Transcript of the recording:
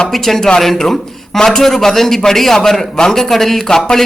தப்பிச் சென்றார் என்றும், மற்றொரு வதந்திப்படி அவர் வங்கக்கடலில் கப்பலில்